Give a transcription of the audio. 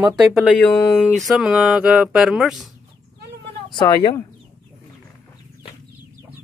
Matay pala yung isa, mga ka-farmers. Sayang.